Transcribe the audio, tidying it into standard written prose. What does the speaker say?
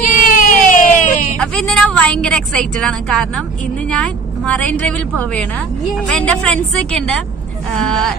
അപ്പൊ ഇന്ന് ഞാൻ ഭയങ്കര എക്സൈറ്റഡ് ആണ്. കാരണം ഇന്ന് ഞാൻ മറൈൻ ഡ്രൈവിൽ പോവുകയാണ്. അപ്പൊ എന്റെ ഫ്രണ്ട്സ് ഒക്കെ ഉണ്ട്.